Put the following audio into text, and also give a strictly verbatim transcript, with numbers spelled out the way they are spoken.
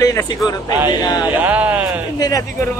Na siguro ito. Hindi na, Ayan. Hindi na siguro.